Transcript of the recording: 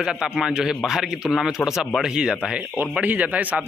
का तापमान जो है बाहर की तुलना में थोड़ा सा बढ़ ही जाता है और बढ़ ही जाता है। साथ।